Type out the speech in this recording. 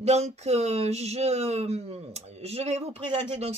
Donc je vais vous présenter. Donc